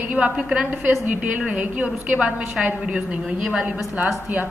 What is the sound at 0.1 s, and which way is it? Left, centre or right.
A woman's voice, centre.